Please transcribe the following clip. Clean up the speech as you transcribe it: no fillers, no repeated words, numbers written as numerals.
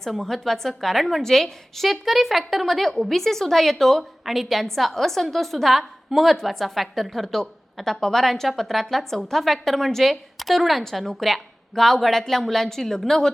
महत्वाचं कारण म्हणजे शेतकरी फॅक्टरमध्ये ओबीसी सुद्धा येतो आणि त्यांचा असंतोष सुद्धा महत्वाचा फॅक्टर ठरतो. आता पवारांच्या पत्रातला चौथा फॅक्टर म्हणजे तरुणांच्या नोकऱ्या. गावगाड्यातल्या मुलांची लग्न होत.